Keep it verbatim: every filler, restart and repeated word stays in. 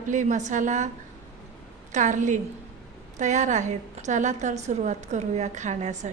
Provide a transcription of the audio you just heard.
आपली मसाला कारली तयार आहेत. चला तर सुरुवात करूया खाण्यासाठी.